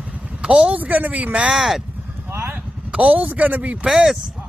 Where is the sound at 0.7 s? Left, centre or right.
Right.